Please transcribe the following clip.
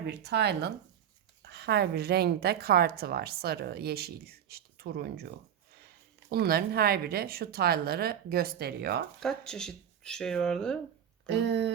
Bir tile'ın her bir renkte kartı var. Sarı, yeşil, işte turuncu. Bunların her biri şu tile'ları gösteriyor. Kaç çeşit şey vardı?